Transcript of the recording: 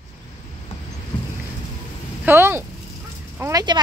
Thương, con lấy cho ba.